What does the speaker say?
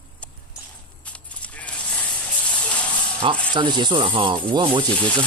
好，这样就结束了哈。五恶魔解决之后。